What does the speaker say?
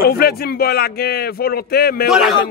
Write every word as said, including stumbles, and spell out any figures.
Ou vle di m boy la gen volonté, men.